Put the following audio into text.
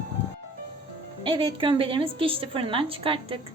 Evet, kömbelerimiz pişti, fırından çıkarttık.